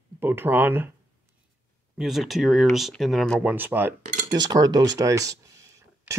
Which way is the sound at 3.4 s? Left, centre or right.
Right.